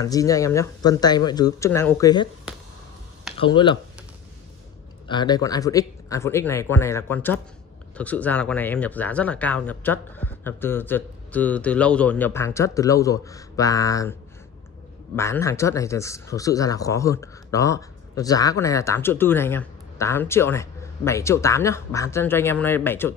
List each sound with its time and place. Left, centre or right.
0.0 s speech: centre
3.3 s speech: centre
5.0 s speech: centre
15.1 s speech: centre